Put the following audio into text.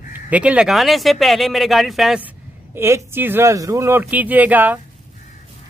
लेकिन लगाने से पहले मेरे गार्डन फ्रेंड्स एक चीज़ ज़रूर नोट कीजिएगा।